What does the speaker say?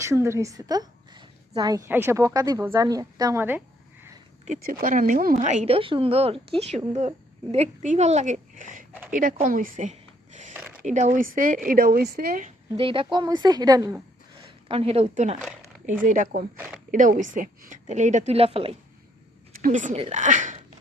সুন্দর হয়েছে তো। যাই আইসা বকা দিব জানি একটা আমারে, কিছু করার নেই। ও মা, এটাও সুন্দর, কি সুন্দর, দেখতেই ভাল লাগে। এটা কম হইছে, এটা হইছে, এটা হইছে, যে এটা কম হইছে এটা নিব, কারণ এটা হইতো না। এই যে এটা কম, এটা হইছে, তাহলে এটা তুইলা ফেলাই। বিসমিল্লাহ।